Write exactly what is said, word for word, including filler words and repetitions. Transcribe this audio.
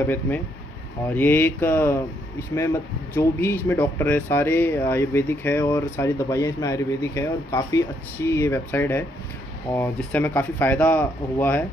तबीयत में। और ये एक इसमें जो भी इसमें डॉक्टर है सारे आयुर्वेदिक है और सारी दवाइयाँ इसमें आयुर्वेदिक है और काफ़ी अच्छी ये वेबसाइट है और जिससे हमें काफ़ी फ़ायदा हुआ है।